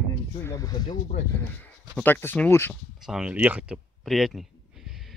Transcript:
Ничего, я бы хотел убрать, конечно. Ну так-то с ним лучше, на самом деле. Ехать-то приятней.